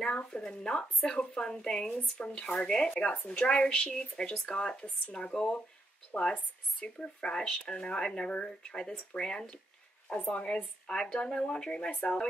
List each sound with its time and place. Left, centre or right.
0.0 s a woman's voice: centre